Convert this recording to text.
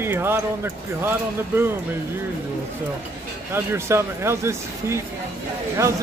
Hot on the boom as usual. So, how's your summer? How's this heat? How's